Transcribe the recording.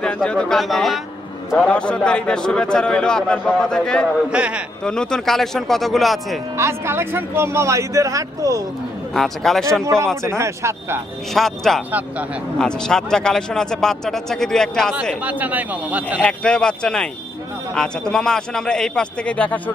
যেহেতু কালকে ঈদ, দর্শকদের ঈদের শুভেচ্ছা রইল আপনার পক্ষ থেকে। হ্যাঁ হ্যাঁ। তো নতুন কালেকশন কতগুলো আছে? আজ কালেকশন কম মামা, ঈদের হাট তো। আচ্ছা, কালেকশন কম আছে না? হ্যাঁ, সাতটা। সাতটা। সাতটা, হ্যাঁ। আচ্ছা, সাতটা কালেকশন আছে। বাচ্চা টাচ্চা কি দুই একটা আছে? বাচ্চা নাই মামা, বাচ্চা একটাই বাচ্চা নাই। আচ্ছা, তো মামা আসুন আমরা এই পাশ থেকে দেখা শুরু।